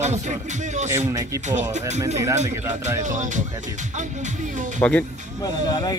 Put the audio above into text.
Es un equipo realmente grande que está atrás de todos estos objetivos. Joaquín. Bueno, la verdad.